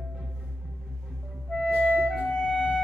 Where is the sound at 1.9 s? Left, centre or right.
Centre.